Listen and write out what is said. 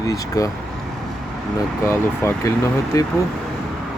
Свічка накалу факельного типу.